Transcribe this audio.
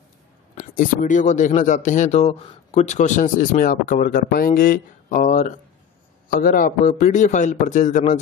इस वीडियो को देखना चाहते हैं तो कुछ क्वेश्चंस इसमें आप कवर कर पाएंगे। और अगर आप PDF file purchase करना